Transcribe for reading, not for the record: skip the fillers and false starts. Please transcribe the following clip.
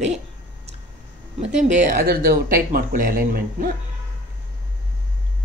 ಮತ್ತು ಅದರದ್ದು ಟೈಟ್ ಮಾಡ್ಕೊಳ್ಳಿ ಅಲೈನ್ಮೆಂಟ್ನ.